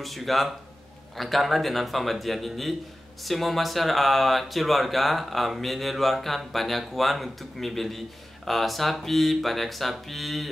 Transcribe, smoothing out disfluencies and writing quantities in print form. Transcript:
Juga karena dengan famadihana ini semua masyarakat, keluarga mengeluarkan banyak uang untuk membeli sapi, banyak sapi.